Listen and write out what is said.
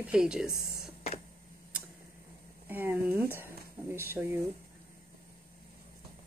Pages. And let me show you.